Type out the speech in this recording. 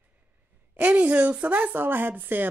Anywho, so that's all I had to say.